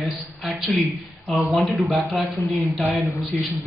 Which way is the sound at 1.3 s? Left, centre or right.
Centre.